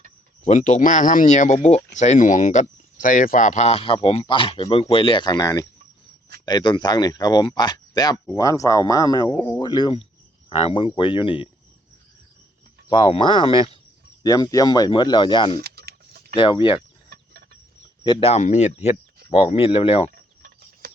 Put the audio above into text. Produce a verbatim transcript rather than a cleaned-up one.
ฝนตกมาห้ำเงียบ่บุใส่หน่วงก็ใส่ฟ้าผ่าครับผมไปไปเบิ่งควายแรกข้างหน้านี่ ใต้ต้นสักนี่ครับผมไปแซ่บหวานฝ้าวมาแม่โอ้ยลืม ห่างเบิ่งควายอยู่นี่ ฝ้าวมาแม่เตรียมเตรียมไว้หมดแล้วย่าน แล้วเวียก เฮ็ดด้ามมีดเฮ็ดปอกมีดเร็วๆ